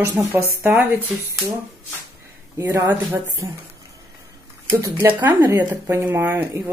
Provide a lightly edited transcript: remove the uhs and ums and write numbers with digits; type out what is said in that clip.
Можно поставить и все. И радоваться. Тут для камеры, я так понимаю, и